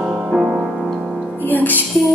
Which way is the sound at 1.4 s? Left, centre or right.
Left.